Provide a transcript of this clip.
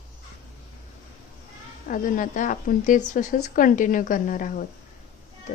अजून आता आपण तेच तसंच कंटिन्यू करणार आहोत.